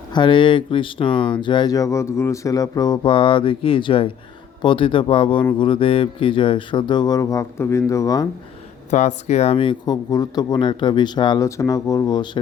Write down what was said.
হরে কৃষ্ণ, জয় জগৎ গুরু শ্রীল প্রভুপাদ কি জয়, পতিত পাবন গুরুদেব কি জয়। শ্রদ্ধগর ভক্তবৃন্দগণ, তো আজকে আমি খুব গুরুত্বপূর্ণ একটা বিষয় আলোচনা করব।